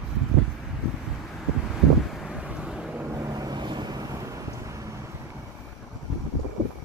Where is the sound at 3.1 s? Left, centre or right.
Right.